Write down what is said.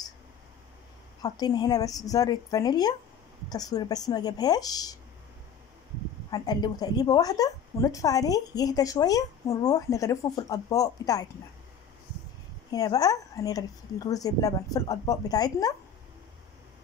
حطينا هنا بس ذرة فانيليا، التصوير بس ما جابهاش. هنقلبه تقليبه واحدة ونطفي عليه يهدى شوية، ونروح نغرفه في الاطباق بتاعتنا. هنا بقى هنغرف الرز بلبن في الاطباق بتاعتنا.